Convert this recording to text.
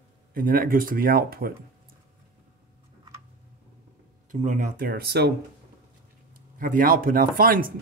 And then that goes to the output to run out there. So have the output. Now find